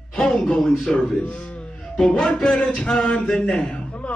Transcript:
Homegoing service. But what better time than now?